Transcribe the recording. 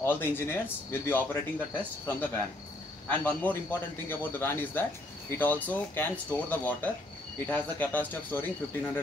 All the engineers will be operating the test from the van. And one more important thing about the van is that it also can store the water. It has the capacity of storing 1500